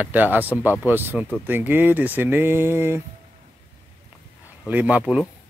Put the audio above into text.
Ada asem Pak Bos, untuk tinggi di sini 50.